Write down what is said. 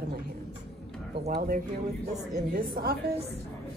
Of my hands. But while they're here with this in this office,